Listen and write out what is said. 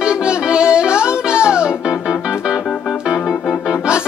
In your head, oh no. I